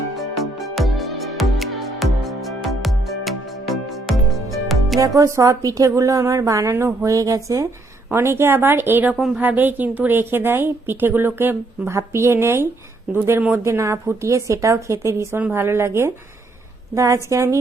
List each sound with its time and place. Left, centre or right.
0.2 s music: centre
4.9 s a woman's voice: right
8.1 s a woman's voice: right
9.1 s a woman's voice: centre
9.4 s a woman's voice: right
15.4 s a woman's voice: right